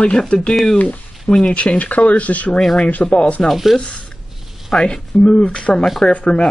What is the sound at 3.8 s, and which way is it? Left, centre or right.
Speech, left.